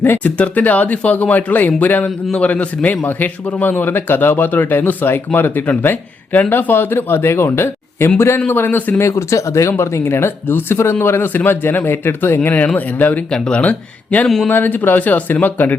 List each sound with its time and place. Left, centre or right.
0.2 s speech: left
9.0 s speech: left
12.4 s speech: left
13.3 s speech: centre
13.6 s speech: left